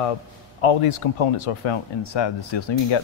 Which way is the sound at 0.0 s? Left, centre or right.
Left.